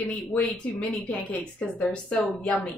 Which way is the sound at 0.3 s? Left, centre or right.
Centre.